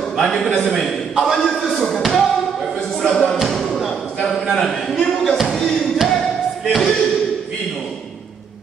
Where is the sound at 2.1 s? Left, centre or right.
Centre.